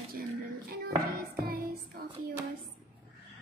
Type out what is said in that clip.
General energies, guys, Scorpios.